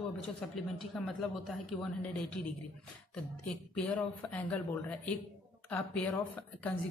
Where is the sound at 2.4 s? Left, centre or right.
Centre.